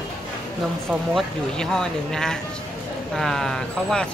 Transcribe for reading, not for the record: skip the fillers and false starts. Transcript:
นมโฟร์โมสต์อยู่ยี่ห้อหนึ่งนะฮะ เขาว่า